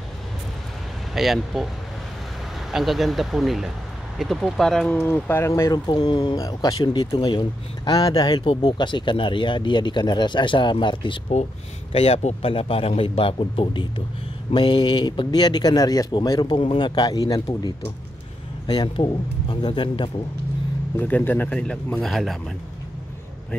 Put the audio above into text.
Ayan po. Ang gaganda po nila. Ito po parang mayroon pong okasyon dito ngayon. Ah, dahil po bukas ay Canaria, Dia de Canarias, ay sa Martes po. Kaya po pala parang may bakod po dito. May pag Dia de Canarias po, mayroon pong mga kainan po dito. Ayan po, oh, ang gaganda po. Ang gaganda na kanilang mga halaman.